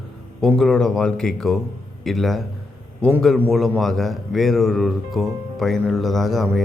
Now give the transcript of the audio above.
உங்களோட வாழ்க்கைக்கோ இல்லை உங்கள் மூலமாக வேறொருவருக்கோ பயனுள்ளதாக அமைய.